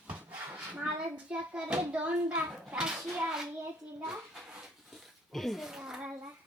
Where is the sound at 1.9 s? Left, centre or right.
Right.